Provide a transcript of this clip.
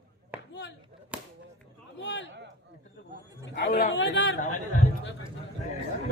Amol.